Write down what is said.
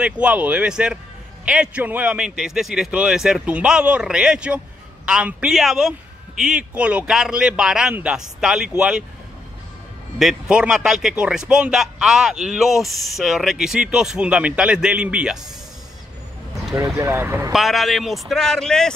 Adecuado, debe ser hecho nuevamente, es decir, esto debe ser tumbado, rehecho, ampliado y colocarle barandas tal y cual, de forma tal que corresponda a los requisitos fundamentales del Invías. Para demostrarles